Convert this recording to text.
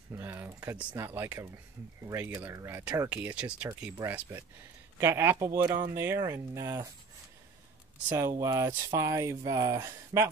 Because it's not like a regular turkey, it's just turkey breast. But got applewood on there, and so it's about